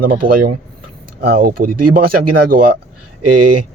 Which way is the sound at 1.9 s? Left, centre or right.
Right.